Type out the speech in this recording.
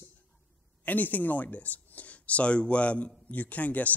Anything like this. So you can get